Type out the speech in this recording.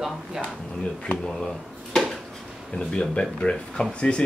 Yeah. Only a premolar. And a bit of bad breath. Come, see.